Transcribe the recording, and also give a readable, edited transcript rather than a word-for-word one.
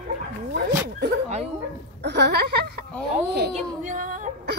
뭐해? 아이고. 어우, 이게 뭐야?